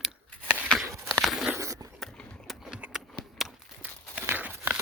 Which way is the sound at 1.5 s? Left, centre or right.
Right.